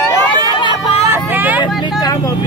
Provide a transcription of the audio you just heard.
Le explicamos.